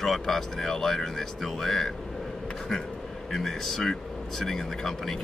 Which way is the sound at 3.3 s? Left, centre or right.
Centre.